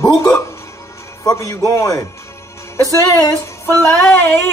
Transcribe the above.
Buka! Fuck are you going? This is filet.